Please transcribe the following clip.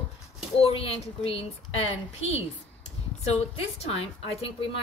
Oriental greens and peas. So this time I think we might